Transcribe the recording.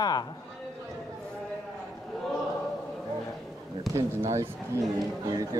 ケンジナイスキーに1個入れて。